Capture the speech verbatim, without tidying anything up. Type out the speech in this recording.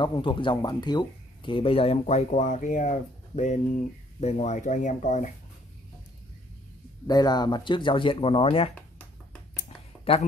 Nó cũng thuộc dòng bản thiếu. Thì bây giờ em quay qua cái bên bề ngoài cho anh em coi này. Đây là mặt trước giao diện của nó nhé. Các.